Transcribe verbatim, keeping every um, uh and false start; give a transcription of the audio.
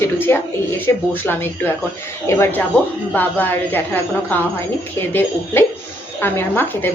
টুছিয়ে এই এসে বসলাম একটু এখন। এবার যাব, বাবার জ্যাঠার এখনও খাওয়া হয়নি, খেয়ে দিয়ে উঠলেই আমি আর মা খেতে।